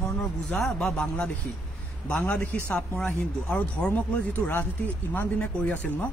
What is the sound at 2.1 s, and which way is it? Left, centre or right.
Speech, left.